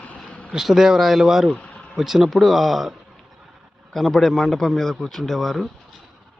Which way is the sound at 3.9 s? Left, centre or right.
Centre.